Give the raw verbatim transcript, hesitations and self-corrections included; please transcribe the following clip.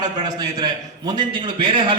ಬೇಡ ಸ್ನೇಹಿತರೆ. ಮುಂದಿನ ತಿಂಗಳು ಬೇರೆ ಹಾಲಿ.